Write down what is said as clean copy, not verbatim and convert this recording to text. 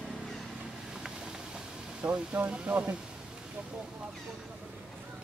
ចូលចូលចូល។